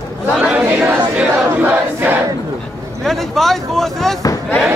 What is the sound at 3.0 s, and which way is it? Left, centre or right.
Speech, centre.